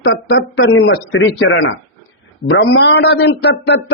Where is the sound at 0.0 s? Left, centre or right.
Left.